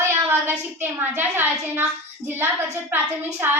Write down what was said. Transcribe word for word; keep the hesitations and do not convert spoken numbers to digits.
या वर्गात शिकते. माझ्या शाळेचे नाव जिल्हा परिषद प्राथमिक शाळा.